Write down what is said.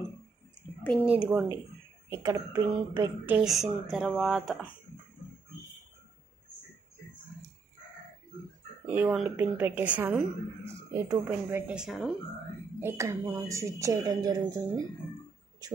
Pin ఇదిగోండి, ఇక్కడ pin పెట్టేసిన తర్వాత ఇదిగోండి పిన్ పెట్టేశాను, ఇటు పిన్ పెట్టేశాను. ఇక్కడ మనం స్విచ్ చేయడం జరుగుతుంది.